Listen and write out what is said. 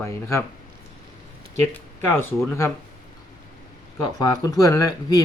ไปนะครับ 790 นะครับ ก็ฝากเพื่อนๆและพี่